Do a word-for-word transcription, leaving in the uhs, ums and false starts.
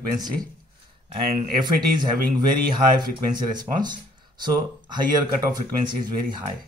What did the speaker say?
Frequency, and F E T is having very high frequency response, so higher cutoff frequency is very high.